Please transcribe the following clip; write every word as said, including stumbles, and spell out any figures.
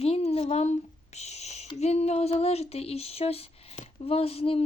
Він вам він від нього залежить, і щось у вас з ним.